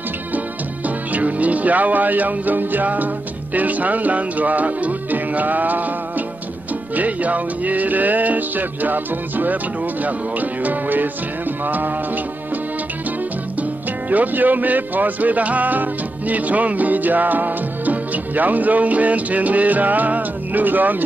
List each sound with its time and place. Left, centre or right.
0.8 s speech: right
10.6 s speech: right
14.1 s speech: right